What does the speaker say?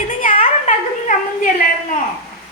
ഇത് ഞാൻ ഉണ്ടാക്കുന്ന ചമ്മന്തി അല്ലായിരുന്നോ?